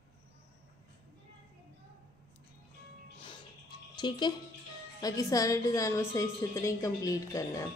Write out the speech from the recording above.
ठीक है, बाकी सारे डिज़ाइन बस इसी तरह ही कंप्लीट करना है।